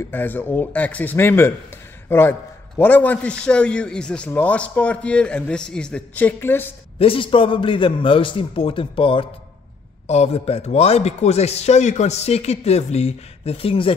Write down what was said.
As an all access member. All right, what I want to show you is this last part here, and this is the checklist. This is probably the most important part of the PAT. Why? Because I show you consecutively the things that